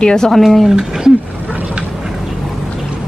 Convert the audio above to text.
Seryoso kami ngayon.